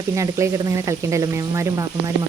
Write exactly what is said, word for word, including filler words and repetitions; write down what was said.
പിന്നെ അടുക്കളയിൽ കിടന്ന് ഇങ്ങനെ കളിക്കണ്ടല്ലോ. മേമമാരും പാപ്പന്മാരും.